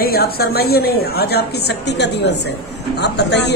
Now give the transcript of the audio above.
नहीं, आप शर्माइए नहीं, आज आपकी शक्ति का दिवस है, आप बताइए।